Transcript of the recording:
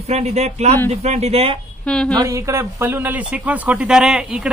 Different ಇದೆ, cloth different ಇದೆ. ನೋಡಿ, ಈ ಕಡೆ ಪಲ್ಲುನಲ್ಲಿ ಸೀಕ್ವೆನ್ಸ್ ಕೊಟ್ಟಿದ್ದಾರೆ, ಈ ಕಡೆ.